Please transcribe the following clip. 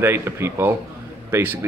To people basically.